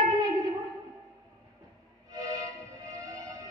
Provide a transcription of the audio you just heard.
ନେଇକି ଯିବୁ।